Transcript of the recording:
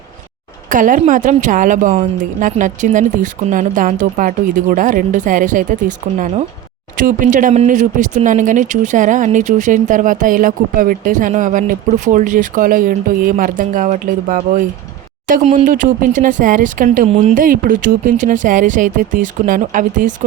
Colour మాత్రం చాలా బాగుంది, నాకు నచ్చిందని తీసుకున్నాను. దాంతోపాటు ఇది కూడా రెండు శారీస్ అయితే తీసుకున్నాను. చూపించడం అన్నీ చూపిస్తున్నాను కానీ చూసారా, అన్నీ చూసిన తర్వాత ఎలా కుప్ప పెట్టేశాను. అవన్నీ ఎప్పుడు ఫోల్డ్ చేసుకోవాలో ఏంటో ఏం అర్థం కావట్లేదు బాబోయ్. ఇంతకు ముందు చూపించిన శారీస్ కంటే ముందే ఇప్పుడు చూపించిన శారీస్ అయితే తీసుకున్నాను. అవి తీసుకున్న.